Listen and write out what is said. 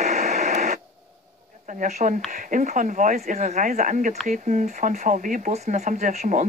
Gestern ja schon in Konvois ihre Reise angetreten von VW-Bussen. Das haben Sie ja schon bei uns.